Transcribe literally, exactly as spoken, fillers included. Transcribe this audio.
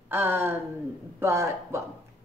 Um, but, well,